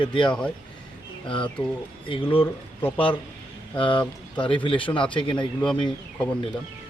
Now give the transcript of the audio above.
দেওয়া হয়, তো এগুলোর প্রপার তার রেভুলেশন আছে কিনা এগুলো আমি খবর নিলাম।